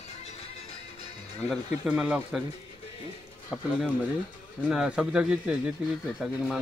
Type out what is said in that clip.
అందరికి తిప్పి మళ్ళీ ఒకసారి కప్పులు మరి నిన్న సబితాకి ఇచ్చే, ଯେତିକି ଇଚ୍ଛେ ତାକି।